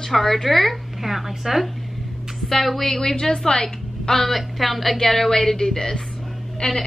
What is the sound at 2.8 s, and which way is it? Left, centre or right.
A woman's voice, centre.